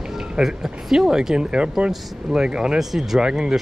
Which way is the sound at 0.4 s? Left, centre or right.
Centre.